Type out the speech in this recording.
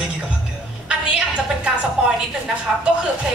분위기가 바뀌어요. อันนี้อาจจะเป็นการ spoil นิดนึงนะคะ ก็คือเพลง